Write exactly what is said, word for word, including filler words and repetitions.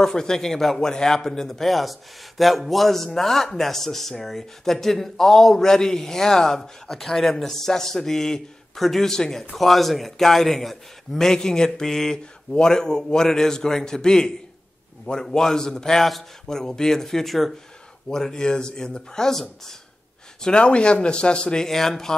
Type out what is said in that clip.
If we're thinking about what happened in the past that was not necessary, that didn't already have a kind of necessity producing it, causing it, guiding it, making it be what it, what it is going to be, what it was in the past, what it will be in the future, what it is in the present. So now we have necessity and